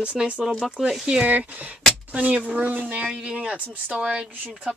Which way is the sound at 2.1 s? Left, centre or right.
Right.